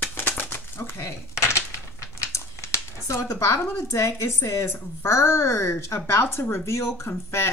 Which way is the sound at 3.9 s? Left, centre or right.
Left.